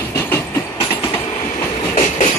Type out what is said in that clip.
(no speech)